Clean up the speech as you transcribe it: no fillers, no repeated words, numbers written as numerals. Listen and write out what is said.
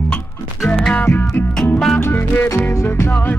Yeah, my head is a